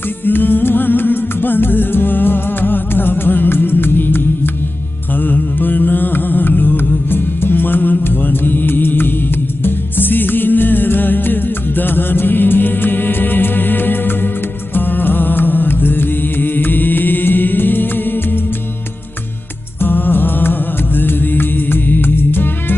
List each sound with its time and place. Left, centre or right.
0.2 s music: left
5.2 s mantra: left
7.1 s music: left
19.8 s music: left